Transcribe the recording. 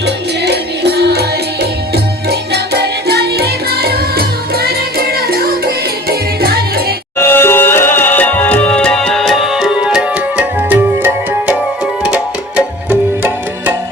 (no speech)